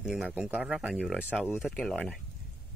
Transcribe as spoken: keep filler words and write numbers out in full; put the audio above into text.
Nhưng mà cũng có rất là nhiều loại sâu ưa thích cái loại này.